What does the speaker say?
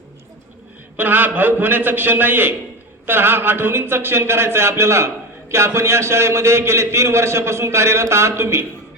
पण हा भाऊक होण्याचा क्षण नाहीये, तर हा आठवणींचा क्षण करायचा आहे आपल्याला की आपण या शाळेमध्ये गेले 3 वर्षापासून कार्यरत आहात तुम्ही.